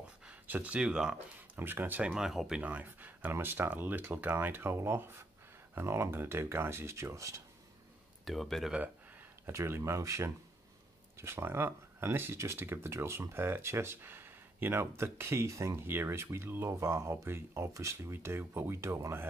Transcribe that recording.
So to do that, I'm just going to take my hobby knife and I'm going to start a little guide hole off. And all I'm going to do, guys, is just do a bit of a drilling motion, just like that. And this is just to give the drill some purchase. You know, the key thing here is we love our hobby, obviously we do, but we don't want to hurt